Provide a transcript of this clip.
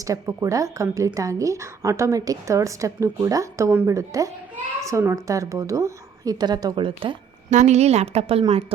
Step ಕೂಡ complete ಆಗಿ automatic third ಸ್ಟೆಪ್ನು ಕೂಡ ತೊಗೊಂಡ್ಬಿಡುತ್ತೆ. ಸೊ ನೋಡ್ತಾ ಇರ್ಬೋದು, ಈ ಥರ ತೊಗೊಳುತ್ತೆ. ನಾನಿಲ್ಲಿ ಲ್ಯಾಪ್ಟಾಪಲ್ಲಿ.